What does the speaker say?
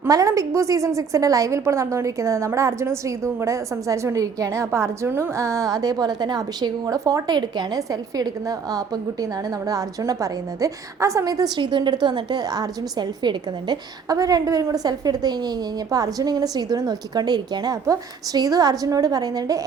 Malayalam big boss season 6-ന്റെ ലൈവിൽ ഇപ്പോൾ നടന്നുകൊണ്ടിരിക്കുന്നത് നമ്മുടെ അർജുനും ശ്രീതുവും കൂടെ സംസാരിച്ചുകൊണ്ടിരിക്കുകയാണ്. അപ്പോൾ അർജുനും അതേപോലെ തന്നെ അഭിഷേകും കൂടെ ഫോട്ടോ എടുക്കുകയാണ്. സെൽഫി എടുക്കുന്ന പെൺകുട്ടി എന്നാണ് നമ്മുടെ അർജുനെ പറയുന്നത്. ആ സമയത്ത് ശ്രീതുവിന്റെ അടുത്ത് വന്നിട്ട് അർജുൻ സെൽഫി എടുക്കുന്നുണ്ട്. അപ്പോൾ രണ്ടുപേരും കൂടെ സെൽഫി എടുത്ത് കഴിഞ്ഞപ്പോൾ അർജുൻ ഇങ്ങനെ ശ്രീതുവിനെ നോക്കിക്കൊണ്ടേ ഇരിക്കുകയാണ്. അപ്പോൾ ശ്രീതു അർജുനോട് പറയുന്നുണ്ട്,